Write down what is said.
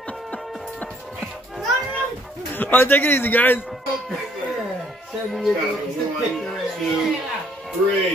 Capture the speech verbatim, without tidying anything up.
No, no, no. All right, take it easy, guys. Yeah, seven years old. One, two, three.